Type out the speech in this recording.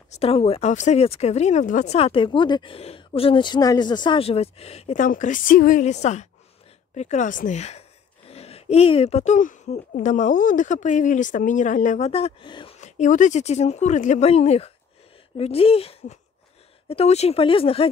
С травой. А в советское время, в 20-е годы, уже начинали засаживать. И там красивые леса. Прекрасные. И потом дома отдыха появились, там минеральная вода. И вот эти терренкуры для больных людей. Это очень полезно.